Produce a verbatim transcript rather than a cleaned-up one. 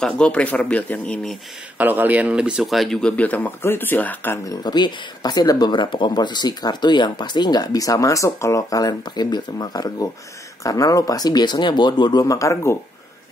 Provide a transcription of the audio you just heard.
Gue prefer build yang ini. Kalau kalian lebih suka juga build yang Magcargo itu silahkan gitu. Tapi pasti ada beberapa komposisi kartu yang pasti nggak bisa masuk kalau kalian pakai build yang Magcargo. Karena lo pasti biasanya bawa dua-dua Magcargo.